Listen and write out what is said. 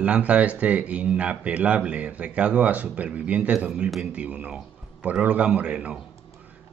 Lanza este inapelable recado a Supervivientes 2021. Por Olga Moreno.